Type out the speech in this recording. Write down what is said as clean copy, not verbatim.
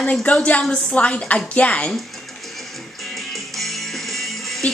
And then go down the slide again.